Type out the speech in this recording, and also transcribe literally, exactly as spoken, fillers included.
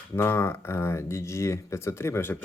На е, D G п'ятсот три ми вже.